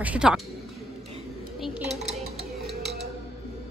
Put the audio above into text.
To talk. Thank you.